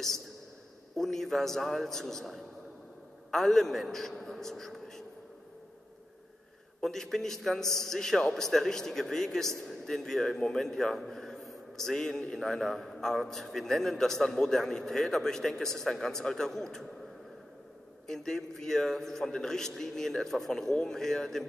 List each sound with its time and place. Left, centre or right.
0.9 s a man's voice: centre
6.8 s a man's voice: centre
18.0 s a man's voice: centre